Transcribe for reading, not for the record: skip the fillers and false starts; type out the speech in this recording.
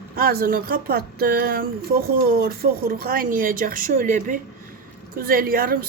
Ağzını kapattım. Fokur fokur kaynayacak. Şöyle bir güzel yarım.